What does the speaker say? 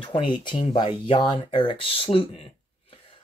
2018 by Jan Erik Slooten.